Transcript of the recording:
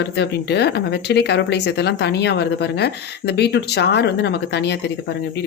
வருது அப்படின்ட்டு. நம்ம வெற்றிலை கருவேப்பிலை சேர்த்தெல்லாம் தனியாக வருது பாருங்கள். இந்த பீட்ரூட் சாறு வந்து நமக்கு தனியாக தெரியுது பாருங்கள் எப்படி.